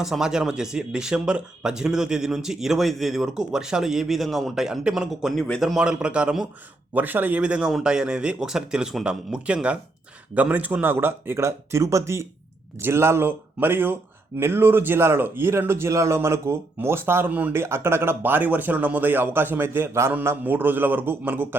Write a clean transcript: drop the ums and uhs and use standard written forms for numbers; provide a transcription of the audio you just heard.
సమాచారం వచ్చేసి డిసెంబర్ 18వ తేదీ నుంచి 25వ తేదీ వరకు వర్షాలు ఏ విధంగా ఉంటాయి అంటే మనకు కొన్ని వెదర్ మోడల్ ప్రకారము వర్షాలు ఏ విధంగా ఉంటాయి అనేది ఒకసారి తెలుసుకుంటాము. ముఖ్యంగా గమనించుకున్నా కూడా ఇక్కడ తిరుపతి జిల్లాల్లో మరియు నెల్లూరు జిల్లాలలో ఈ రెండు జిల్లాల్లో మనకు మోస్తారు నుండి అక్కడక్కడ భారీ వర్షాలు నమోదయ్యే అవకాశం అయితే రానున్న 3 రోజుల వరకు మనకు.